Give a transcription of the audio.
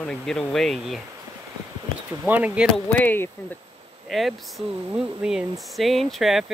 Want to get away. If you want to get away from the absolutely insane traffic.